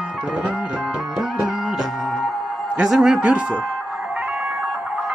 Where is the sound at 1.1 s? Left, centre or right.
Centre.